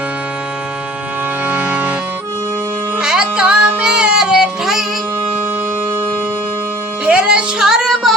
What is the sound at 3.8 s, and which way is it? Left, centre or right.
Child singing, centre.